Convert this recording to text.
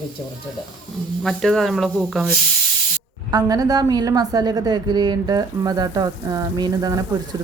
മറ്റേതാ നമ്മളെ കൂക്കാൻ വരും. അങ്ങനെ ഇതാ മീനിൽ മസാലയൊക്കെ തേക്കൽ കഴിഞ്ഞിട്ട് ഉമ്മ ഇതാട്ടോ മീൻ ഇതങ്ങനെ പൊരിച്ചെടുക്കും.